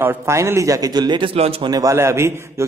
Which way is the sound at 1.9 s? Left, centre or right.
Right.